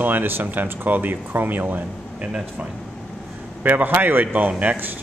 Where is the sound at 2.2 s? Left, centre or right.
Right.